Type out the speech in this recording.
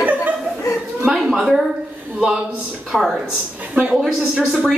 My mother loves cards. My older sister Sabrina.